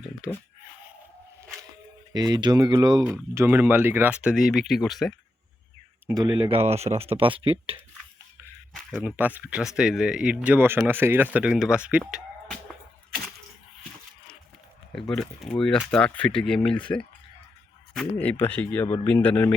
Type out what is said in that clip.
পর্যন্ত। এই জমিগুলো জমির মালিক রাস্তা দিয়ে বিক্রি করছে। দলিলে গাওয়া আছে রাস্তা 5 ফিট, একদম 5 ফিট রাস্তা। এই যে ইট যে বসানো আছে এই রাস্তাটা কিন্তু 5 ফিট। একবার ওই রাস্তা 8 ফিটে গিয়ে মিলছে, এই পাশে গিয়ে আবার বিন্দানের।